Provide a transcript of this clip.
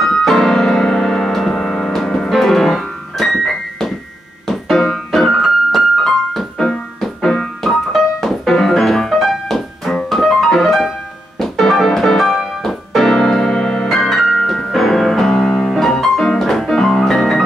(no speech)